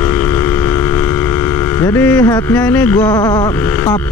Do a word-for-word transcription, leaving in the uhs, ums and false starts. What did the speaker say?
Jadi headnya ini gua tap.